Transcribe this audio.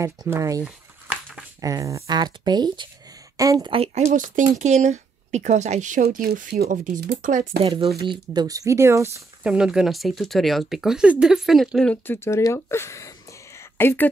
My art page, and I was thinking, because I showed you a few of these booklets, there will be those videos. I'm not gonna say tutorials because it's definitely not tutorial. I've got